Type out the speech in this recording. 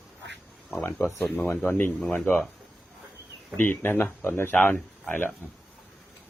บางวันก็สนบางวันก็นิ่งบางวันก็ ดีดนะตอนเช้าๆนี่ไปแล้ว